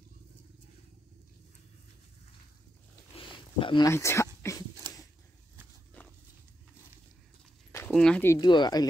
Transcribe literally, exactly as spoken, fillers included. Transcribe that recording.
Tak melacak. Ungah tidur kat.